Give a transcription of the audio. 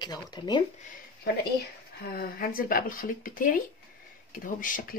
كده اهو. تمام. فأنا إيه هنزل بقى بالخليط بتاعي كده اهو بالشكل.